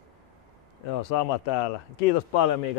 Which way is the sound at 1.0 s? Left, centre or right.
Left.